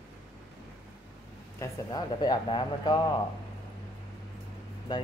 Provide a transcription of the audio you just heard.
ใกล้เสร็จแล้วเดี๋ยวไปอาบน้ำแล้วก็ ได